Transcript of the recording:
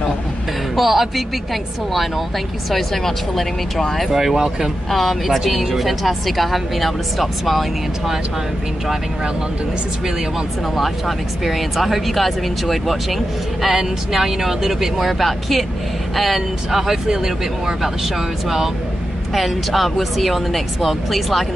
Well, a big, big thanks to Lionel. Thank you so, so much for letting me drive. Very welcome. It's been fantastic. I haven't been able to stop smiling the entire time I've been driving around London. This is really a once-in-a-lifetime experience. I hope you guys have enjoyed watching, and now you know a little bit more about KITT and hopefully a little bit more about the show as well. And we'll see you on the next vlog. Please like and